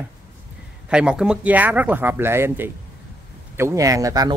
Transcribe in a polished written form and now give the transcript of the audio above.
Thì một cái mức giá rất là hợp lệ anh chị. Chủ nhà người ta nuôi.